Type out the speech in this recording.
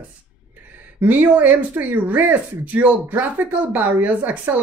NEO aims to erase geographical barriers, accelerate